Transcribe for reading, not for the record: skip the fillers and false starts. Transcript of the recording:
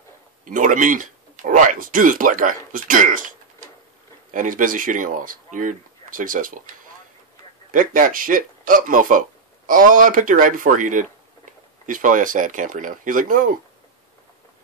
You know what I mean? Alright, let's do this, black guy. Let's do this! And he's busy shooting at walls. You're successful. Pick that shit up, mofo. Oh, I picked it right before he did. He's probably a sad camper now. He's like, no!